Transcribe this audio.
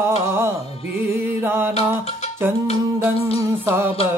वीराना चंदन सा।